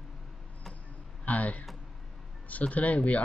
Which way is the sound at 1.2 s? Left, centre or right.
Left.